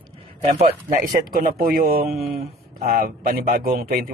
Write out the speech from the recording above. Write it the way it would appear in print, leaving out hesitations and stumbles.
Ayan po, naiset ko na po yung panibagong 21.